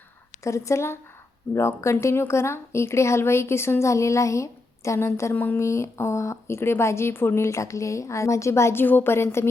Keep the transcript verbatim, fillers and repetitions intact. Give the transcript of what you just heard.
तर चला, blog continue करा. इकडे हलवाई किसून झालेला आहे. त्यानंतर मग मी इकडे भाजी फोडणीला टाकली आहे. माझी भाजी होईपर्यंत मी.